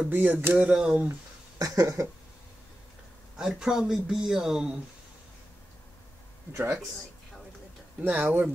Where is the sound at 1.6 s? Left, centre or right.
Right.